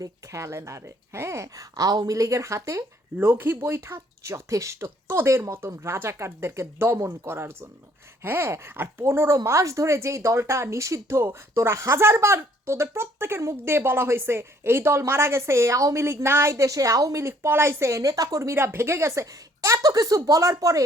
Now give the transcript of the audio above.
লীগ খেলে না রে। হ্যাঁ, আওয়ামী লীগের হাতে লঘি বৈঠা যথেষ্ট তোদের মতন রাজাকারদেরকে দমন করার জন্য। হ্যাঁ, আর 15 মাস ধরে যেই দলটা নিষিদ্ধ, তোরা হাজারবার তোদের প্রত্যেকের মুখ দিয়ে বলা হয়েছে এই দল মারা গেছে, আওয়ামী লীগ নাই দেশে, আওয়ামী লীগ পলাইছে, নেতাকর্মীরা ভেগে গেছে, এত কিছু বলার পরে।